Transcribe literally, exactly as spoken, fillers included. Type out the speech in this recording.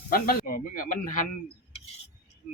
มันมันมึงอ่ะมันหัน